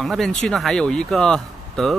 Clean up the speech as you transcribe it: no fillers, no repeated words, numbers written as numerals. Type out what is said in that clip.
往那边去呢，还有一个德。